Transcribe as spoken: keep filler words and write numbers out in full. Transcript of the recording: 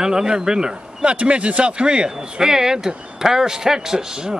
I've never been there. Not to mention South Korea. Right. And Paris, Texas. Yeah.